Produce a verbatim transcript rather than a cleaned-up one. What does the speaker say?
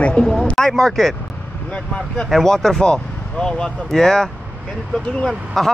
Night market Night market. And waterfall. Oh, water. Yeah. Can you Pegunungan? Uh-huh.